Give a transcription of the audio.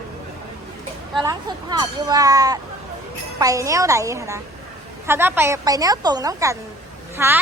กำลังคิดภาพอยู่ว่า ไปแนวใดหั้นนะ คันว่าไปแนวตรงนำกันขา